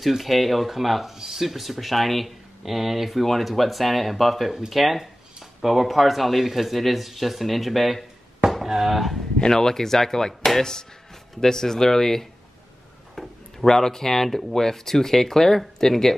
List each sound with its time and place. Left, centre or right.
0.2 s speech: centre
9.5 s speech: centre
13.1 s a sound: centre
13.7 s speech: centre